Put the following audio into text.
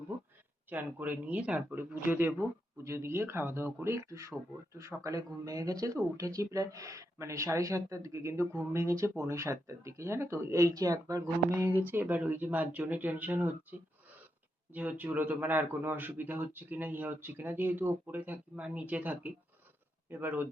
চান করে নিয়ে তারপরে পুজো দেবো, পুজো দিয়ে খাওয়া দাওয়া করে একটু শোবো। একটু সকালে ঘুম ভেঙে গেছে তো, উঠেছি প্রায় মানে 7:30টার দিকে, কিন্তু ঘুম ভেঙেছে 6:45টার দিকে, জানো তো। এই যে একবার ঘুম ভেঙে গেছে, এবার ওই যে মার জন্য টেনশন হচ্ছে যে হচ্ছে হলো তোমার আর কোনো অসুবিধা হচ্ছে কি না, ইয়ে হচ্ছে কি না, যেহেতু ওপরে থাকি মা নিচে থাকে, এবার ওর।